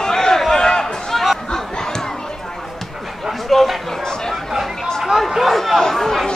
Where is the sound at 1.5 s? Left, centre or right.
Left.